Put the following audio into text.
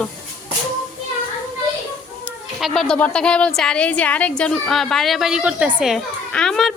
একবার তো ভর্তা খাই বলছে। আর এই যে আরেকজন বাইরে বাড়ি করতেছে আমার।